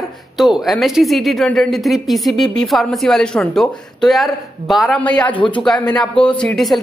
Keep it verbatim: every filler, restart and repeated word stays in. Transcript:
तो M S T C T twenty twenty three P C B B pharmacy वाले student हो, तो यार बारह मई आज हो चुका है। मैंने आपको C T cell.